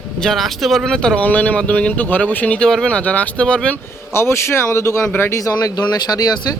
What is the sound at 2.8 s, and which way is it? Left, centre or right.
Speech, left.